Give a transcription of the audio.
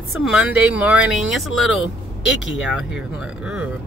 It's a Monday morning. It's a little icky out here. Like, ugh.